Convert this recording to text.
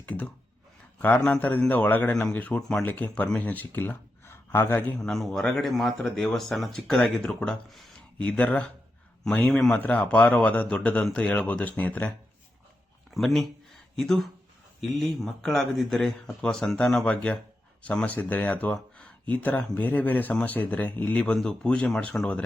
ಸಿಕ್ಕಿದ್ದು. ಕಾರಣಾಂತರದಿಂದ ಒಳಗಡೆ ನಮಗೆ ಶೂಟ್ ಮಾಡಲಿಕ್ಕೆ ಪರ್ಮಿಷನ್ ಸಿಕ್ಕಿಲ್ಲ. ಹಾಗಾಗಿ ನಾನು ಹೊರಗಡೆ ಮಾತ್ರ. ದೇವಸ್ಥಾನ ಚಿಕ್ಕದಾಗಿದ್ದರೂ ಕೂಡ ಇದರ ಮಹಿಮೆ ಮಾತ್ರ ಅಪಾರವಾದ ದೊಡ್ಡದಂತ ಹೇಳ್ಬೋದು ಸ್ನೇಹಿತರೆ. ಬನ್ನಿ, ಇದು ಇಲ್ಲಿ ಮಕ್ಕಳಾಗದಿದ್ದರೆ ಅಥವಾ ಸಂತಾನ ಭಾಗ್ಯ ಸಮಸ್ಯೆ ಇದ್ದರೆ ಅಥವಾ ಈ ಥರ ಬೇರೆ ಬೇರೆ ಸಮಸ್ಯೆ ಇದ್ದರೆ ಇಲ್ಲಿ ಬಂದು ಪೂಜೆ ಮಾಡಿಸ್ಕೊಂಡು ಹೋದರೆ.